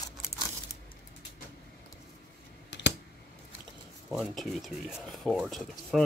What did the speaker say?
1, 2, 3, 4 to the front.